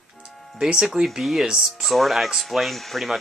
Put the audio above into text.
Basically, B is sword. I explained pretty much.